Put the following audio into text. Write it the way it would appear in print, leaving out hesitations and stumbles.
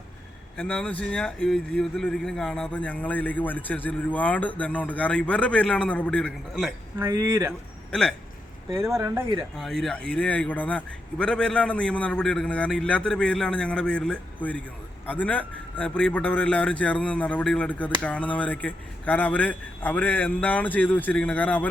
എന്താണെന്ന് വെച്ച് കഴിഞ്ഞാൽ ഈ ജീവിതത്തിൽ ഒരിക്കലും കാണാത്ത ഞങ്ങളെ ഇതിലേക്ക് വലിച്ചടിച്ചതിൽ ഒരുപാട് ദണ്ണമുണ്ട്. കാരണം ഇവരുടെ പേരിലാണ് നടപടി എടുക്കേണ്ടത് അല്ലേ? ഈര. അല്ലേ? പേര് പറയണ്ട, ഈര. ആ, ഇരയായിക്കോട്ടെ. എന്നാൽ ഇവരുടെ പേരിലാണ് നിയമ നടപടി എടുക്കുന്നത്. കാരണം ഇല്ലാത്തൊരു പേരിലാണ് ഞങ്ങളുടെ പേരിൽ പോയിരിക്കുന്നത്. അതിന് പ്രിയപ്പെട്ടവരെല്ലാവരും ചേർന്ന് നടപടികൾ എടുക്കുക. അത് കാണുന്നവരൊക്കെ, കാരണം അവർ എന്താണ് ചെയ്തു വെച്ചിരിക്കുന്നത്, കാരണം അവർ.